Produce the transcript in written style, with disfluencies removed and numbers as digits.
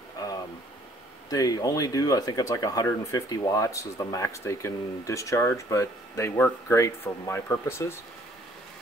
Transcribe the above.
They only do, I think it's like 150 watts is the max they can discharge, but they work great for my purposes.